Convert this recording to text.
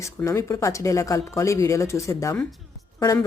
చేసుకున్నాం. ఇప్పుడు పచ్చడి ఎలా కలుపుకోవాలి ఈ వీడియోలో చూసేద్దాం. మనం.